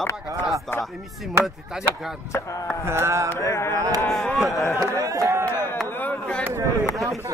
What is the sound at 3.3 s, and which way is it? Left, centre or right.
Music, left.